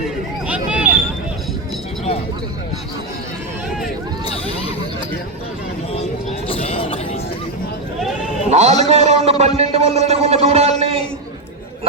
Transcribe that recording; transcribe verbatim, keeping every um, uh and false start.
నాలుగో రౌండ్ పన్నెండు వందల అడుగుల దూరాన్ని.